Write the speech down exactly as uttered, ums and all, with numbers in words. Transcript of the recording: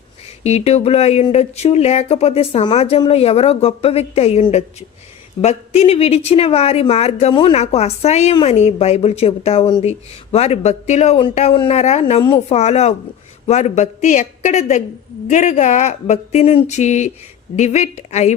యూట్యూబ్లో అయి ఉండొచ్చు, లేకపోతే సమాజంలో ఎవరో గొప్ప వ్యక్తి అయి ఉండొచ్చు. భక్తిని విడిచిన వారి మార్గము నాకు అసహ్యం అని బైబిల్ చెబుతా ఉంది. వారు భక్తిలో ఉంటా ఉన్నారా? నమ్ము, ఫాలో అవ్వు. వారు భక్తి ఎక్కడ దగ్గరగా భక్తి నుంచి డివెట్ అయి.